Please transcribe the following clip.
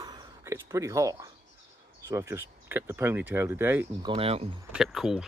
Gets pretty hot. So I've just kept the ponytail today and gone out and kept cool.